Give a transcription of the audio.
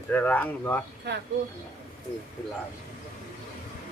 ตารางเนาะ ค่ะปู่ คือล้าง